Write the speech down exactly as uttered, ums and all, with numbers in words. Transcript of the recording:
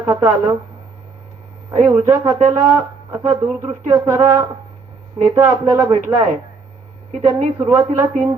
खातं आलं आणि ऊर्जा खात्याला असा दूरदृष्टी असणारा नेता आपल्याला भेटला आहे की त्यांनी सुरुवातीला तीन.